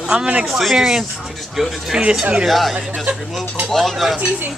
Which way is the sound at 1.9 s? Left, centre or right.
Centre.